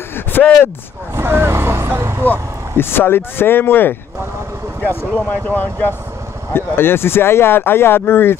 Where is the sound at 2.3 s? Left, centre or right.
Left.